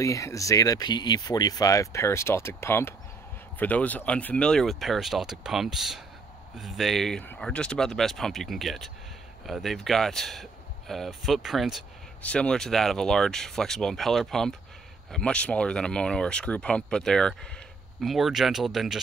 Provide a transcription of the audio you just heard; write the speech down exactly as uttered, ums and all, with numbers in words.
Zeta P E forty-five peristaltic pump. For those unfamiliar with peristaltic pumps, they are just about the best pump you can get. Uh, they've got a footprint similar to that of a large flexible impeller pump, uh, much smaller than a mono or screw pump, but they're more gentle than just